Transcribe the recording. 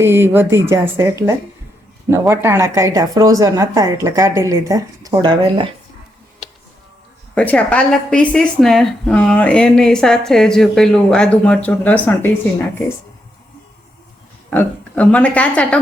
વધી જશે એટલે. ને વટાણા કાઢ્યા, ફ્રોઝન હતા એટલે કાઢી લીધા થોડા વહેલા. પછી આ પાલક પીસીસ ને એની સાથે જ પેલું આદુ, મરચું, લસણ પીસી નાખીશ. મને કાચા.